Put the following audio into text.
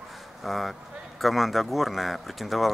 Команда «Горная» претендовала.